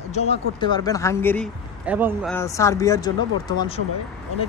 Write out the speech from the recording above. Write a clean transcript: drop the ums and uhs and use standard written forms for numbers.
জমা করতে পারবেন হাঙ্গেরি এবং সার্বিয়ার জন্য বর্তমান সময়ে। অনেক।